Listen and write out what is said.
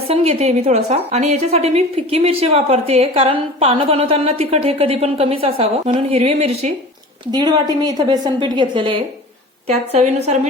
लसण घेते मी थोडासा आणि याच्यासाठी मी फिक्की मिरची वापरते, कारण पानं बनवताना तिखट हे कधी पण कमीच असावं, म्हणून हिरवी मिरची. 1.5 वाटी मी इथं बेसन पीठ घेतलेले आहे. त्यात चवीनुसार मीठ.